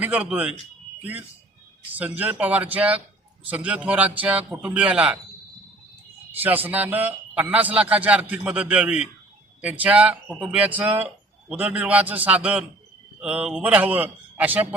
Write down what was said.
करतोय की संजय थोरातच्या कुटुंबियाला शासनानं 50 लाखाची आर्थिक मदत द्यावी, त्यांच्या कुटुंबियाचं उदरनिर्वाहाचं साधन उभं राहावं अशा.